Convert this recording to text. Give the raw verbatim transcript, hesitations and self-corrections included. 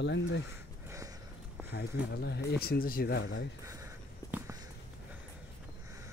होला नि त, हाइटमा होला, एकछिन चाहिँ सिधा होला है।